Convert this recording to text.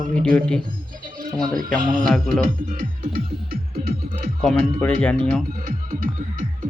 ভিডিওটি তোমাদের কেমন লাগলো কমেন্ট করে জানিও।